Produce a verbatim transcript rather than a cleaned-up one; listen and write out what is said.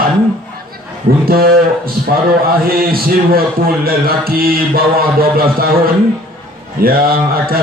Untuk separuh akhir Silver Pool lelaki bawah dua belas tahun yang akan.